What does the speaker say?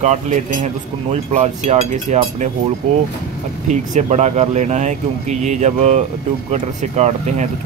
काट लेते हैं तो उसको नोज प्लाज से आगे से आपने होल को ठीक से बड़ा कर लेना है, क्योंकि ये जब ट्यूब कटर से काटते हैं तो।